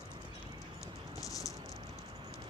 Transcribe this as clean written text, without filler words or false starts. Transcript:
(no speech)